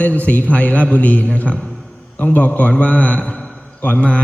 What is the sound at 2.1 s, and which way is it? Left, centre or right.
A man's voice, left.